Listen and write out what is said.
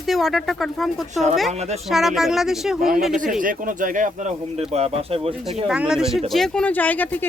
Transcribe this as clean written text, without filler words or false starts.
অর্ডারটা কনফার্ম করতে হবে। সারা বাংলাদেশে হোম ডেলিভারি। যে কোনো জায়গায় আপনারা হোম বাসায় বসে থেকে বাংলাদেশের যে কোনো জায়গা থেকে।